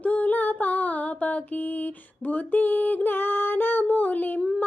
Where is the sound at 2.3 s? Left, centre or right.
Left.